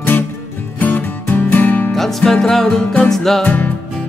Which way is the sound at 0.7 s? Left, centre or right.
Left.